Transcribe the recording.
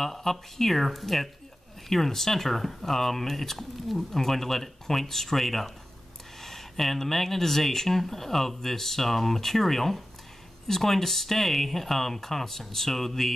Up here, here in the center, I'm going to let it point straight up. And the magnetization of this material is going to stay constant. So the